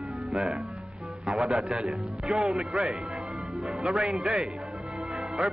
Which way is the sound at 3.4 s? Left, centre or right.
Centre.